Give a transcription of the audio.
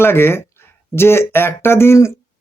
লাগে যে একটা দিন।